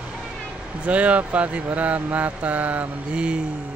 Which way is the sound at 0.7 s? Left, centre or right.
Centre.